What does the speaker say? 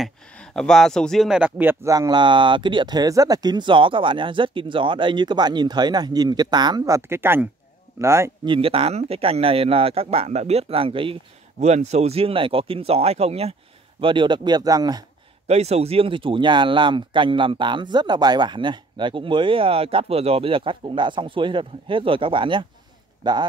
Và sầu riêng này đặc biệt rằng là cái địa thế rất là kín gió các bạn nhé, rất kín gió. Đây như các bạn nhìn thấy này, nhìn cái tán và cái cành. Đấy, nhìn cái tán, cái cành này là các bạn đã biết rằng cái vườn sầu riêng này có kín gió hay không nhé. Và điều đặc biệt rằng cây sầu riêng thì chủ nhà làm cành làm tán rất là bài bản này. Đấy, cũng mới cắt vừa rồi, bây giờ cắt cũng đã xong xuôi hết rồi các bạn nhé. Đã.